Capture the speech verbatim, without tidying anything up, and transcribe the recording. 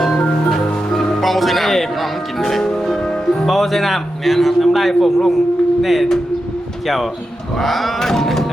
เป่าใส่น้ำน้องมันกินไปเลย เป่าใส่น้ำ แม่นครับ น้ำลายฟงลงแน่เกี่ยว ว้าย